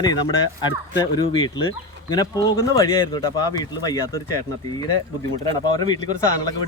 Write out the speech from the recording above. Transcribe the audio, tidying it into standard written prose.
നമ്മുടെ അടുത്ത ഒരു വീട്ടിൽ ഇങ്ങനെ പോകുന്ന വഴിയായിരുന്നു കേട്ടോ. അപ്പോൾ ആ വീട്ടിൽ വയ്യാത്തൊരു ചേട്ടനാ, തീരെ ബുദ്ധിമുട്ടിലാണ്. അപ്പോൾ അവരുടെ വീട്ടിലേക്ക് ഒരു സാധനങ്ങളൊക്കെ.